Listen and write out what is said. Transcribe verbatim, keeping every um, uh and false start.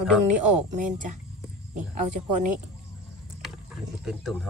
ดึงนี้ออกแม่นจ้ะ นี่เอาเฉพาะนี้ มันจะเป็นตุ่ม